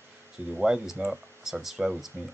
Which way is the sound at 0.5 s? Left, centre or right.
Centre.